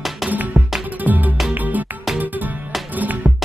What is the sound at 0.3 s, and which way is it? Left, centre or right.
Music, right.